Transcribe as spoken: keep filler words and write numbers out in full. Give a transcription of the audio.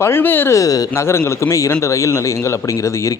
பல்வேறு நகரங்களுக்குமே இரண்டு ரயில் நிலையங்கள் அப்படிங்கிறது இருக்கிறது.